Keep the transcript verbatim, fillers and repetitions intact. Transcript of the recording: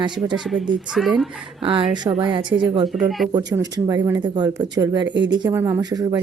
আশীর্বাদ টাশীর্বাদ দিচ্ছিলেন। আর সবাই আছে যে গল্প টল্প করছে, অনুষ্ঠান বাড়ি মানে তো গল্প চলবে। আর এইদিকে আমার মামা শ্বশুর বাড়ি।